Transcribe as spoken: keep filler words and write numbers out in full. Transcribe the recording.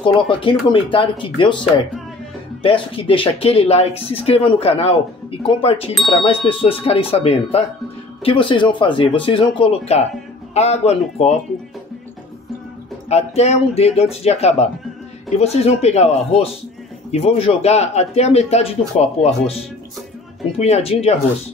Coloco aqui no comentário que deu certo. Peço que deixe aquele like, se inscreva no canal e compartilhe para mais pessoas ficarem sabendo, tá? O que vocês vão fazer? Vocês vão colocar água no copo até um dedo antes de acabar. E vocês vão pegar o arroz e vão jogar até a metade do copo o arroz. Um punhadinho de arroz.